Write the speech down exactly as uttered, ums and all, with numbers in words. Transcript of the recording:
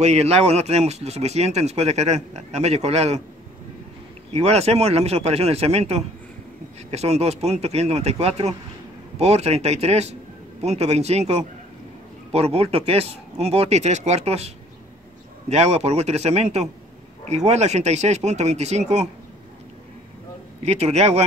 Puede ir el agua, no tenemos lo suficiente, nos puede quedar a medio colado. Igual hacemos la misma operación del cemento, que son dos punto quinientos noventa y cuatro por treinta y tres punto veinticinco por bulto, que es un bote y tres cuartos de agua por bulto de cemento, igual a ochenta y seis punto veinticinco litros de agua.